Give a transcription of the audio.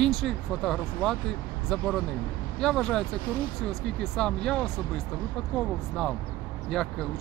Інших фотографувати заборонили. Я вважаю це корупцією, оскільки сам я особисто випадково взнав, як